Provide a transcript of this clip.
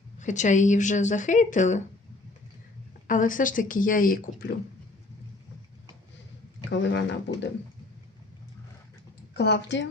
Хоча її вже захейтили, але все ж таки я її куплю, коли вона буде. Клавдія.